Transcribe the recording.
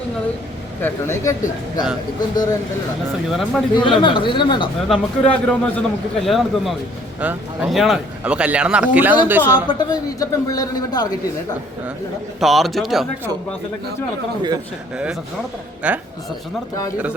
നിങ്ങൾ കെട്ടണേ കെട്ട്. ഇപ്പൊ എന്താ പറയാ? സ്ത്രീധനം സ്ത്രീധനം വേണ്ട, സ്ത്രീധനം വേണ്ട. അതായത് നമുക്കൊരു ആഗ്രഹം എന്ന് വെച്ചാൽ നമുക്ക് കല്യാണം നടത്തുന്നാൽ മതി. കല്യാണം. അപ്പൊ കല്യാണം നടക്കില്ല എന്ന് കൂടുതലും ഉദ്ദേശിച്ചത്. പാവപ്പെട്ട വീട്ടിലെ പെൺപിള്ളേരാണ് ഇവൻ ടാർഗറ്റ് ചെയ്യുന്നത് കേട്ടോ. ടാർജറ്റോ? ക്രൗൺ പ്ലാസയിലൊക്കെ വെച്ച് നടത്തണം. റിസപ്ഷൻ നടത്തണം. ഏ? റിസപ്ഷൻ നടത്തണം.